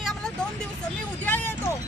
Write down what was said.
आम्हाला 2 दिवस, मी उद्या येतो.